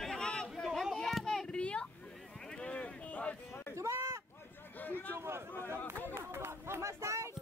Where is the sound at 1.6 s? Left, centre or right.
Centre.